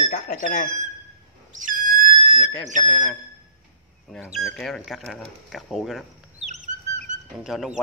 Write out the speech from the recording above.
Mình cắt ra cho nó ăn. Mình lấy kéo mình cắt ra nó ăn. Nè, mình lấy kéo mình cắt ra, cắt phụ cho nó. Cho nó quay.